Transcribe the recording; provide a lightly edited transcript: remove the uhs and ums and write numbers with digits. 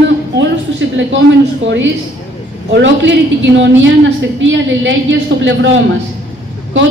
Όλους τους εμπλεκόμενους φορείς, ολόκληρη την κοινωνία να στεθεί αλληλέγγυα στο πλευρό μας.